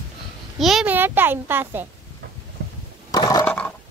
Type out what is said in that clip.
ये मेरा time pass है।